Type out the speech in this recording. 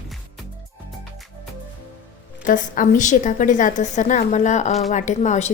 आम्ही शेताकडे जात असताना आम्हाला वाटेत मावशी.